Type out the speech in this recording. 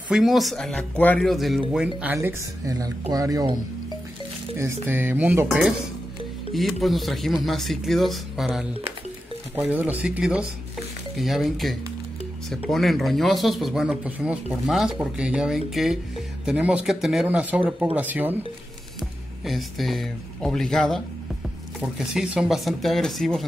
Fuimos al acuario del buen Alex, el acuario Mundo Pez, y pues nos trajimos más cíclidos para el acuario de los cíclidos, que ya ven que se ponen roñosos. Pues bueno, pues fuimos por más, porque ya ven que tenemos que tener una sobrepoblación obligada, porque sí, son bastante agresivos.